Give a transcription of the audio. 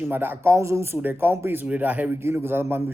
မှာဒါအကောင်းဆုံးဆိုတဲ့ကောင်းပေဆိုတဲ့ဒါ Harry Kane လိုကစားသမားမျိုး။